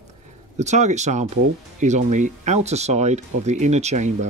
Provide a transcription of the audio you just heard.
The target sample is on the outer side of the inner chamber.